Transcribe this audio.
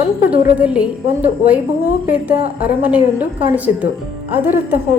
ಸ್ವಲ್ಪ ದೂರದಲ್ಲಿ ಒಂದು ವೈಭವೋಪೇತ ಅರಮನೆಯೊಂದು ಕಾಣಿಸಿತು. ಅದರತ್ತ.